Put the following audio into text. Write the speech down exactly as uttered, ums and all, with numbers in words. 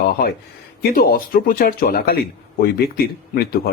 হয়, কিন্তু অস্ত্রোপচার চলাকালীন ওই ব্যক্তির মৃত্যু ঘটে।